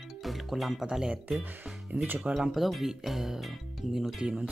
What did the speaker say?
con lampada LED, invece con la lampada UV un minutino.